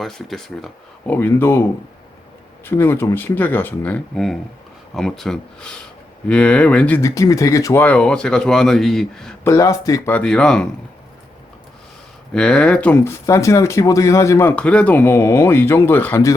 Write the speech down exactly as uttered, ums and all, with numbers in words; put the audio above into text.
할 수 있겠습니다. 어, 윈도우 튜닝을 좀 신기하게 하셨네. 어, 아무튼 예, 왠지 느낌이 되게 좋아요. 제가 좋아하는 이 플라스틱 body랑 예, 좀 싼티나는 키보드긴 하지만 그래도 뭐 이 정도의 감지.